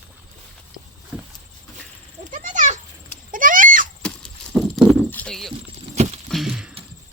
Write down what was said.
അയ്യോ.